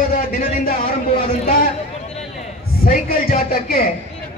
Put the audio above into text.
ದಿನದಿಂದ ಆರಂಭವಾದಂತ ಸೈಕಲ್ ಜಾಥಾಕ್ಕೆ.